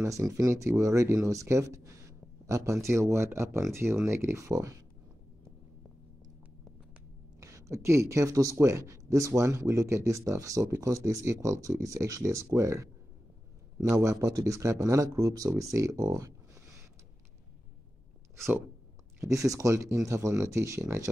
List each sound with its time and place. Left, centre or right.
0.0 s a man's voice: right
7.3 s a man's voice: right
19.2 s a man's voice: right